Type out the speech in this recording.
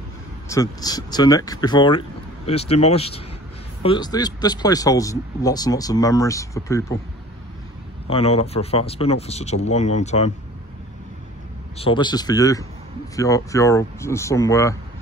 To nick before it's demolished. But this place holds lots and lots of memories for people. I know that for a fact. It's been up for such a long, long time. So this is for you, if you're somewhere.